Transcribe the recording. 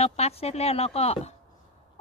เราปัดเสร็จแล้วเราก็